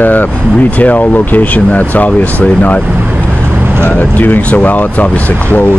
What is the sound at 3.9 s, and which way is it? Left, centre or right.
Speech, left.